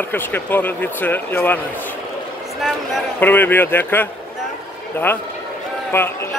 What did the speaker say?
Košarkaške porodice Jovanović. Znam, naravno. Prvi je bio Deka. Da. Da. Pa